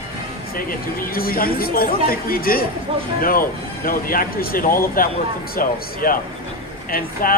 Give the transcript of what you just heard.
Say again, do we use stunt people? I don't think we did. No, the actors did all of that work themselves, yeah. And that.